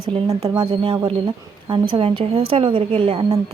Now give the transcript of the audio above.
नंतर माझं मी आवरलेलं आणि सगळ्यांचे हेअरस्टाईल वगैरे केले आणि नंतर.